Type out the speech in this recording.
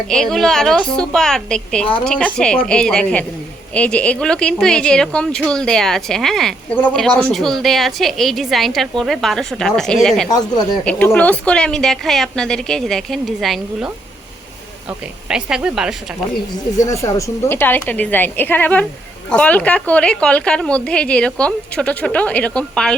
এগুলো আরো সুপার দেখতে, ঠিক আছে? এই যে দেখেন, এই যে এগুলো কিন্তু এই যে এরকম ঝুল দেয়া আছে, হ্যাঁ, এরকম ঝুল দেয়া আছে। এই ডিজাইনটার পড়বে 1200 টাকা। এই দেখেন, একটু ক্লোজ করে আমি দেখাই আপনাদেরকে। এই যে দেখেন ডিজাইনগুলো। ওকে, প্রাইস থাকবে 1200 টাকা। আরো সুন্দর। এটা আরেকটা ডিজাইন। এখানে আবার কলকা করে, কলকার মধ্যে যে এরকম ছোট ছোট এরকম পার্ল।